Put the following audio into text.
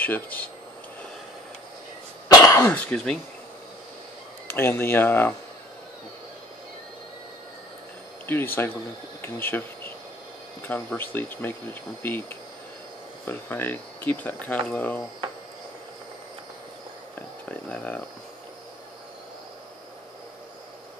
Shifts. Excuse me. And the duty cycle can shift conversely to make it a different peak. But if I keep that kind of low and tighten that up,